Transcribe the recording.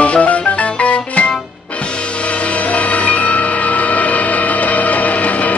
(no speech)